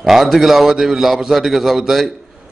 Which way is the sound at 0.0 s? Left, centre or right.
Centre.